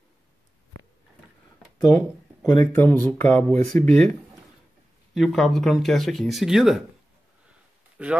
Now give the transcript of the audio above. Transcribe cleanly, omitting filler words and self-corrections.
Então, conectamos o cabo USB e o cabo do Chromecast aqui. Em seguida, já